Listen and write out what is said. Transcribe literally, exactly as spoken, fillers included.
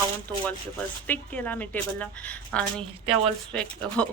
लावून तो wallpaper stick केला मी टेबलला आणि त्या वॉलस्पेक.